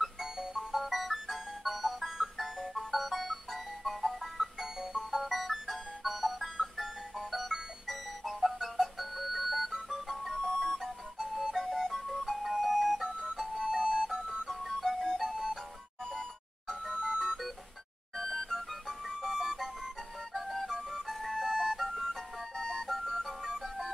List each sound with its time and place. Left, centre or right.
0.0 s music: centre
13.0 s music: right
13.7 s alarm clock: centre
14.1 s music: centre
14.5 s music: centre
16.8 s music: right
18.1 s music: centre
21.2 s music: centre
22.6 s a sound: centre
22.8 s music: centre